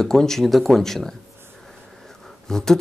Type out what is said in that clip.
Конче недоконченное. Но тут